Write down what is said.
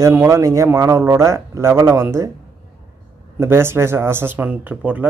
இதன் மூலம் நீங்கள் மாணவர்களோட லெவலை வந்து இந்த பேஸ்லைன் அசஸ்மெண்ட் ரிப்போர்ட்டில்.